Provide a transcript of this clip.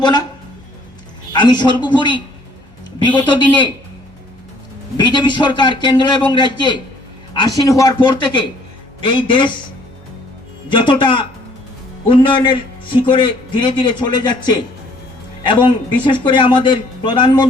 না। আমি সর্বোপরি বিগত দিনে বিজেপি সরকার কেন্দ্র এবং রাজ্যে আসীন হওয়ার পর থেকে এই দেশ যতটা উন্নয়নের শিখরে ধীরে ধীরে চলে যাচ্ছে এবং বিশেষ করে আমাদের প্রধানমন্ত্রী।